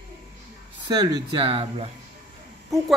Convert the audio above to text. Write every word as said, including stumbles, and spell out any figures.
C'est le diable. Pourquoi?